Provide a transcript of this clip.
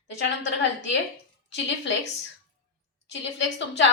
त्याच्यानंतर घालतीये chilli flakes. Chilli flakes तुमच्या